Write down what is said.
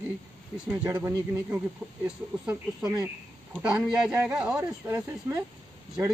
कि इसमें जड़ बनी कि नहीं, क्योंकि उस समय फुटान भी आ जाएगा और इस तरह से इसमें जड़।